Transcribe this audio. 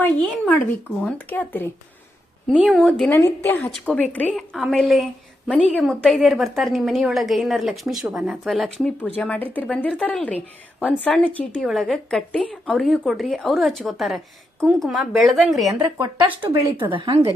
ಏನು ಮಾಡಬೇಕು ಅಂತ ಕೇಳ್ತೀರಿ. ನೀವು ದಿನನಿತ್ಯ ಹಚ್ಕೋಬೇಕ್ರಿ. ಆಮೇಲೆ ಮನೆಗೆ ಮುತ್ತೈದೆಯರು ಬರ್ತಾರೆ, ನಿಮ್ಮ ಮನೆಯೊಳಗೆ ಏನಾರು ಲಕ್ಷ್ಮೀ ಶೋಭಾನ ಅಥವಾ ಲಕ್ಷ್ಮೀ ಪೂಜೆ ಮಾಡಿರ್ತೀರಿ, ಬಂದಿರ್ತಾರಲ್ರಿ, ಒಂದು ಸಣ್ಣ ಚೀಟಿ ಒಳಗೆ ಕಟ್ಟಿ ಅವ್ರಿಗೂ ಕೊಡ್ರಿ, ಅವರು ಹಚ್ಕೋತಾರೆ. ಕುಂಕುಮ ಬೆಳೆದಂಗ್ರಿ, ಅಂದ್ರೆ ಕೊಟ್ಟಷ್ಟು ಬೆಳೀತದ ಹಂಗೆ.